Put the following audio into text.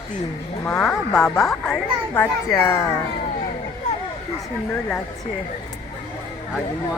তিন মা, বাবা আর বাচ্চা, কি সুন্দর লাগছে।